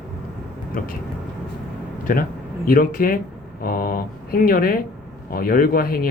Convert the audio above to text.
이렇게 되나? 이렇게 행렬의 열과 행의.